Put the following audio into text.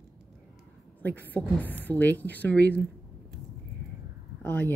It's like fucking flaky for some reason. Oh yeah.